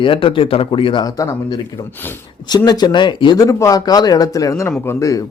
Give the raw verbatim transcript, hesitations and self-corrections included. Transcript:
ஏற்றத்தை தரக்கூடியதாகத்தான் அமைந்திருக்கிறோம். சின்ன சின்ன எதிர்பார்க்காத இடத்துல இருந்து நமக்கு வந்து.